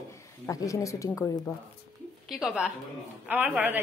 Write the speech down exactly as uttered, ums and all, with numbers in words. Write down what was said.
বাকীখিনি শ্বুটিং কৰিব। কি কবা আমাৰ ঘৰত?